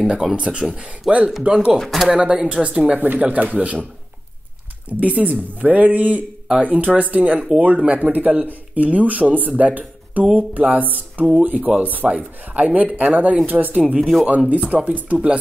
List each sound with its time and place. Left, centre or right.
0.0 s speech: centre
1.8 s speech: centre
2.1 s speech: right
2.9 s a woman's voice: right
5.0 s a woman's voice: right